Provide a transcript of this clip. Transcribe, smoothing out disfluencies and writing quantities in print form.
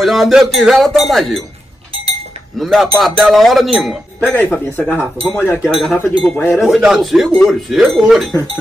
Onde eu tiver, ela tá mais eu. Não me aparto dela hora nenhuma. Pega aí, Fabinho, essa garrafa. Vamos olhar aqui, a garrafa de vovó. É herança. Cuidado, segure, segure.